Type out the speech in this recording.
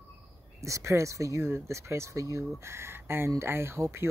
This prayer is for you. This prayer is for you. And I hope you